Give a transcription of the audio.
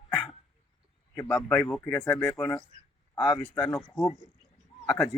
કે બાબુભાઈ બોખીરિયા સાહેબે પણ આ વિસ્તારનો ખૂબ આખા.